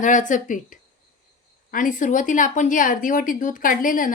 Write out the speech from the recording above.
तांदळाचं पीठ. आणि सुरुवातीला आपण जे अर्धी वाटी दूध काढलेलं ना.